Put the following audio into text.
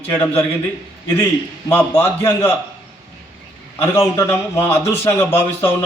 చేయడం జరిగింది. ఇది మా భాగ్యంగా అనగా ఉంటున్నాము, మా అదృష్టంగా భావిస్తూ ఉన్నాము.